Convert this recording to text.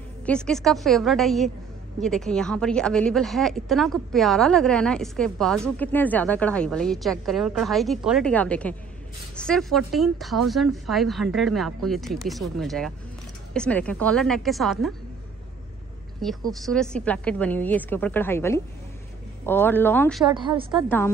किस किस का फेवरेट है ये? ये देखें यहाँ पर ये अवेलेबल है। इतना को प्यारा लग रहा है ना, इसके बाजू कितने ज़्यादा कढ़ाई वाले, ये चेक करें। और कढ़ाई की क्वालिटी आप देखें, सिर्फ 14,500 में आपको ये 3 पीस सूट मिल जाएगा। इसमें देखें कॉलर नेक के साथ ना ये खूबसूरत सी प्लाकेट बनी हुई है इसके ऊपर कढ़ाई वाली, और लॉन्ग शर्ट है और इसका दामन।